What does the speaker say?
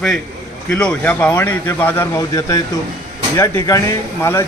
रुपये किलो ह्या भावाने इथे बाजारभाव देता येतो. या ठिकाणी मालाची.